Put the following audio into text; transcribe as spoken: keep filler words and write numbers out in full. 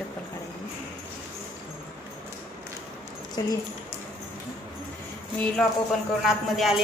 चप्पल काढायची. चलिए, मी lock open करून आतमध्ये आले.